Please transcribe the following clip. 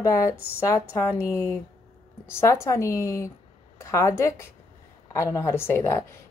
Satani Kadik. I don't know how to say that.